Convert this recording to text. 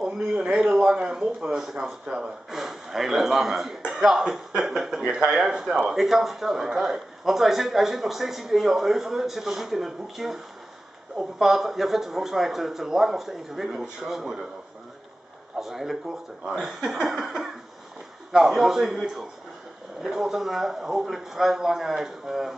Om nu een hele lange mop te gaan vertellen. Een hele lange. Ja. Die ga jij vertellen? Ik ga hem vertellen, ja. Want hij zit nog steeds niet in jouw oeuvre, het zit ook niet in het boekje. Op een paar, jij vindt het volgens mij te lang of te ingewikkeld. Mijn schoonmoeder of? Dat is een hele korte. Oh, ja. Nou, Die was ingewikkeld. Dit wordt een hopelijk vrij lange.